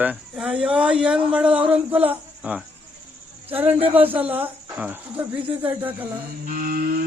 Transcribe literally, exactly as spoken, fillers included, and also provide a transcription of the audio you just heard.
ಅಯ್ಯೋ, ಏನು ಮಾಡೋದು, ಅವ್ರ ಅನುಕೂಲ. ಹಾಂ. ಚರಂಡಿ ಬಸ್ ಅಲ್ಲ, ಹಾಂ. ಸುತ್ತ ಬೀದಿ ಲೈಟ್ ಹಾಕಲ್ಲ.